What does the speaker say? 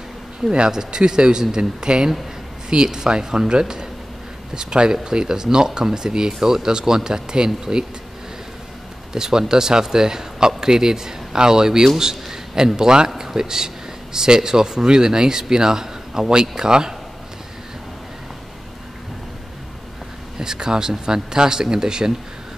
Here we have the 2010 Fiat 500. This private plate does not come with the vehicle, it does go onto a 10 plate. This one does have the upgraded alloy wheels in black, which sets off really nice being a white car. This car's in fantastic condition.